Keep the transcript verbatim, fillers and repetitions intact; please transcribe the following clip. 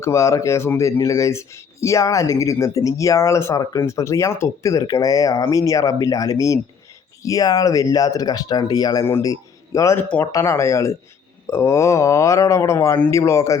വേറെ കേസൊന്നും തരുന്നില്ല ഗൈസ്. ഇയാളല്ലെങ്കിൽ ഇങ്ങനെ തന്നെ. ഇയാൾ സർക്കിൾ ഇൻസ്പെക്ടർ, ഇയാളെ തൊപ്പി തീർക്കണേ. ആമീൻ യാ റബ്ബിൽ ആലമീൻ. ഇയാൾ വല്ലാത്തൊരു കഷ്ടമാണ് ഇയാളെ കൊണ്ട്. ഇയാളൊരു പൊട്ടനാണ് ഇയാൾ. ഓ, ആരോടാ അവിടെ വണ്ടി ബ്ലോക്കാക്കി.